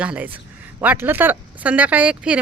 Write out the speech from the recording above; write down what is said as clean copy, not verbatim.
घालायचं. वाटलं तर संध्याकाळी एक फेरी.